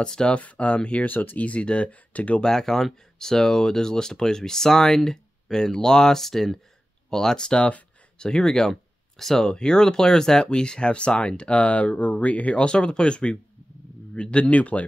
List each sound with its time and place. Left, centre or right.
0.0 s speech: left
0.7 s speech: left
1.0 s speech: left
1.4 s speech: left
2.4 s speech: centre
6.2 s speech: centre
7.4 s speech: left; by 9.5 s centre
9.5 s speech: left
12.5 s speech: left
14.4 s speech: left